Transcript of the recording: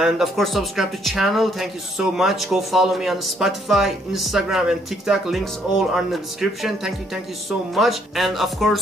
And of course, subscribe to the channel. Thank you so much. Go follow me on Spotify, Instagram, and TikTok. Links all are in the description. Thank you so much. And of course,